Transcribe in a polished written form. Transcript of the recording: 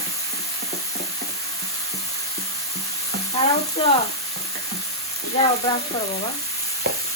তারা উঠছ, যাও ব্রাশ করো বাবা।